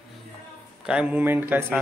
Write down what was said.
काय मुवमेंट काय सांग.